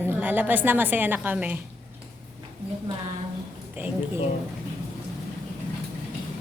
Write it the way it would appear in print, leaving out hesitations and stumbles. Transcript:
Lalabas na, masaya na kami. Ingat, ma'am. Thank you.